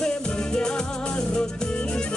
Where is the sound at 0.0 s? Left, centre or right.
Centre.